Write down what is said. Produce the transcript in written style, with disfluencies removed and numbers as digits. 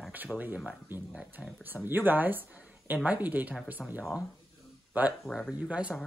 Actually, it might be nighttime for some of you guys. It might be daytime for some of y'all. But wherever you guys are,